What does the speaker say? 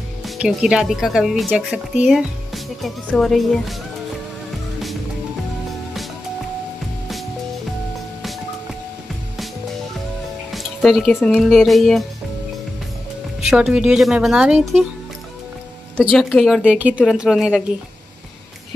क्योंकि राधिका कभी भी जग सकती है। ये कैसे सो रही है। किस तरीके से नींद ले रही है। शॉर्ट वीडियो जब मैं बना रही थी तो जग गई और देखी तुरंत रोने लगी।